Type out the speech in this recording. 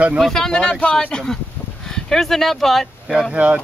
We found the net pot. Here's the net pot. That had